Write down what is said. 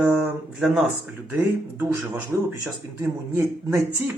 Для нас, людей, дуже важливо під час інтиму не тільки.